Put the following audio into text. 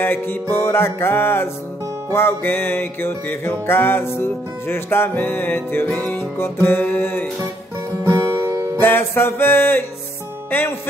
Que por acaso, com alguém que eu tive um caso, justamente eu encontrei. Dessa vez, em um